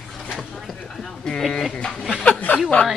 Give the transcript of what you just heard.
You want